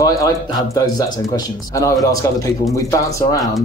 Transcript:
I had those exact same questions, and I would ask other people, and we'd bounce around.